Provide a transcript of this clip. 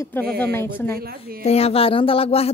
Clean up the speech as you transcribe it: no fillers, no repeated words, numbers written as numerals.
Provavelmente, né? Tem a varanda, ela guardou.